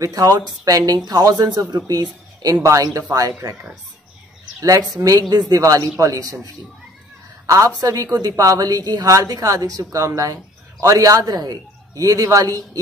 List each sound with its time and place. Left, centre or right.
0.0 s a woman's voice: right
4.6 s a woman's voice: right